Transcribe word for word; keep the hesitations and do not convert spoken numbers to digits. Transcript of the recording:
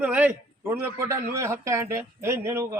ఏయ్, రోడ్డు మీద కొట్టా నువ్వే హక్కా అంటే, ఏ నేను.